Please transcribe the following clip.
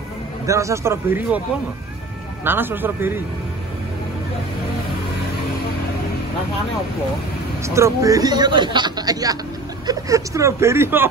Dan rasa stroberi apa no? Nanas atau stroberi? Rasane apa? Stroberi ya. Ya. Stroberi.